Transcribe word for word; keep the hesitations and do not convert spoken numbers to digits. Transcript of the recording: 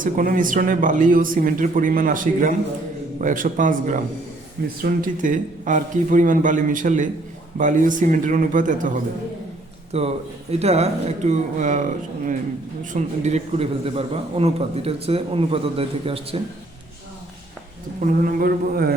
কোনো মিশ্রণে বালি ও সিমেন্টের পরিমাণ আশি গ্রাম ও একশো পাঁচ গ্রাম। মিশ্রণটিতে আর কি পরিমাণ বালি মিশালে বালি ও সিমেন্টের অনুপাত এত হবে? তো এটা একটু ডিরেক্ট করে ফেলতে পারবা। অনুপাত, এটা হচ্ছে অনুপাত অধ্যায় থেকে আসছে। তো পনেরো নম্বর।